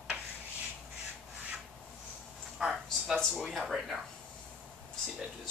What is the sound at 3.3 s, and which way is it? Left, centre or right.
Speech, centre.